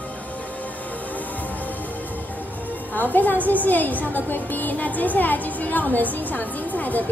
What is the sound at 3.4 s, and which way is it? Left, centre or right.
A woman's voice, left.